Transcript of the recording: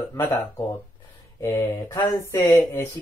また、こう、完成し